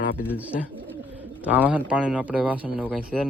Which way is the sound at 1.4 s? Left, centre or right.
Centre.